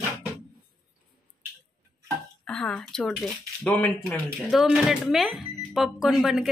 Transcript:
हाँ, छोड़ दे। 2 मिनट में मिलते हैं। 2 मिनट में पॉपकॉर्न बन के।